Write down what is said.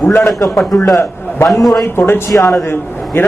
உள்ளடக்கப்பட்டுள்ள வன்முறை தொடர்ச்சியானது.